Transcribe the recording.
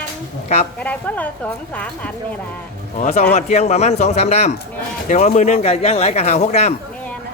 ครับ ก็ได้คนละสองสามอันนี่ล่ะ อ๋อเช้าฮอดเที่ยงประมาณสองสามด้าม แม่น แต่ว่ามื้อหนึงก็ย่างหลายก็ห้าหกด้าม แม่น